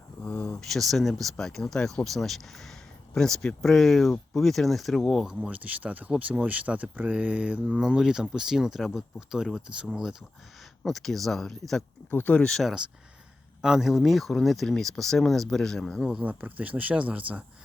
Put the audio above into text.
в часи небезпеки. Ну, так як хлопці наші, в принципі, при повітряних тривогах можете читати. Хлопці можуть читати на нулі, там постійно треба повторювати цю молитву. Ну, такий заговір. І так, повторюю ще раз. Ангел мій, хоронитель мій, спаси мене, збережи мене. Ну, от вона практично щезла вже ця.